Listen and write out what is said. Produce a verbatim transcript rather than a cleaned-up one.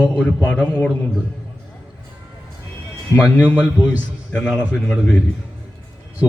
ഒരു പടം ഓടുന്നുണ്ട്, മഞ്ഞുമ്മൽ ബോയ്സ് എന്നാണ് ആ സിനിമയുടെ പേര്.